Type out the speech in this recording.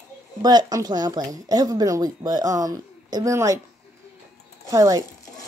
But I'm playing. It hasn't been a week, but it's been like probably like